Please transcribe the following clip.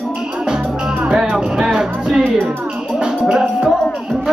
ММТ. Ростов.